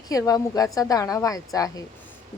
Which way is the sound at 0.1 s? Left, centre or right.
Centre.